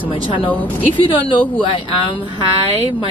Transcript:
To my channel. If you don't know who I am, hi, my